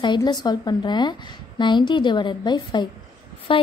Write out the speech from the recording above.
சைடில் சால்வ் பண்ணுறேன். 90 divided by 5 5.